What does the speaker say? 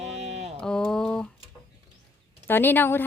โอ้ ตอนนี้น้องอุ